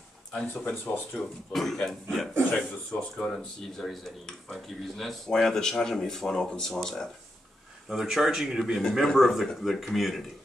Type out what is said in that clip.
And it's open source too, so we can check the source code and see if there is any funky business. Why are they charging me for an open source app? Now they're charging you to be a member of the community.